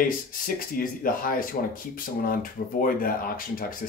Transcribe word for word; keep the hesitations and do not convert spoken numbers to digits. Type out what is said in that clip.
sixty is the highest you want to keep someone on to avoid that oxygen toxicity.